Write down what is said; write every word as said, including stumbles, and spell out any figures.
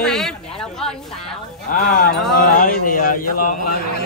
Dạ đâu có Vũng Tàu. À mọi người ơi thì Gia Loan.